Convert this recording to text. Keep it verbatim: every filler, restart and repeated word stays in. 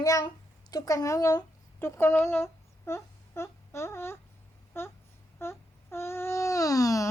ยังจุบกันแล้วยังจุบกันแล้วยังอืมอืมอืมอืมอืมอืม